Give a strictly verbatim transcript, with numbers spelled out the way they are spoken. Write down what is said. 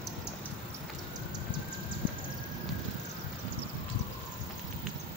(no speech)